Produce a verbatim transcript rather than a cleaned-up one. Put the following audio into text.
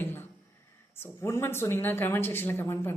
So உண்மைன்னு சொன்னீங்கன்னா comment செக்ஷனில் கமெண்ட் பண்ணுங்க.